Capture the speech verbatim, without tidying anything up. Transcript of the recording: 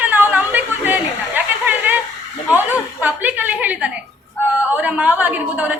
ನಾವು ನಂಬಬೇಕು ಅಂತ ಏನಿಲ್ಲ. ಯಾಕೆಂತ ಹೇಳಿದ್ರೆ ಅವನು ಪಬ್ಲಿಕ್ ಅಲ್ಲಿ ಹೇಳಿದ್ದಾನೆ, ಆ, ಅವರ ಮಾವ ಆಗಿರ್ಬೋದು, ಅವರ.